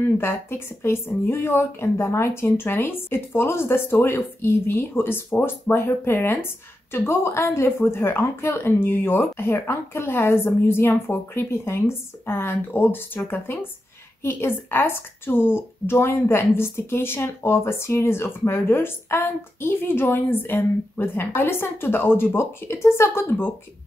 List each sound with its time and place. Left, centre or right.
0.0 s speech: left